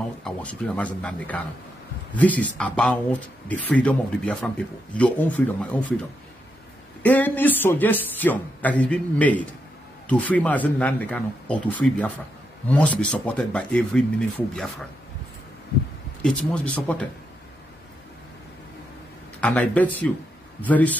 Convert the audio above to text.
Our Supreme Mazi Nnamdi Kanu. This is about the freedom of the Biafran people. Your own freedom, my own freedom. Any suggestion that is being made to free Mazi Nnamdi Kanu or to free Biafra must be supported by every meaningful Biafran. It must be supported. And I bet you very soon.